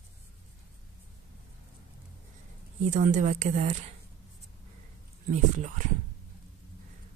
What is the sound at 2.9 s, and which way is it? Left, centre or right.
Speech, right.